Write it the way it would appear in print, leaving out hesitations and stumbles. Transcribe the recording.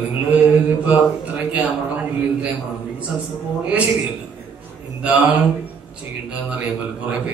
നിങ്ങൾ ഇപ്പൊ ഇത്രയും ക്യാമറയുടെ മുമ്പിൽ ഇരുന്നിട്ട് ഞാൻ പറഞ്ഞു, സെൻസർ ബോർഡേ ശരിയല്ല, എന്താണ് ചെയ്യേണ്ടതെന്ന് അറിയാൻ പറ്റില്ല. കുറെ പേര്.